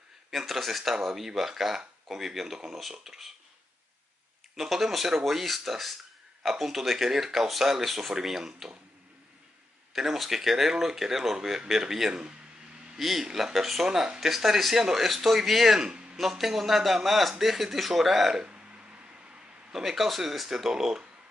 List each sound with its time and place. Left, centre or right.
0.3 s a man's voice: centre
4.6 s a man's voice: centre
9.9 s speech: centre
12.1 s speech: right
12.9 s a man's voice: centre
13.8 s speech: centre
15.9 s a sound: right
16.2 s a man's voice: centre
18.4 s a sound: right
19.7 s speech: centre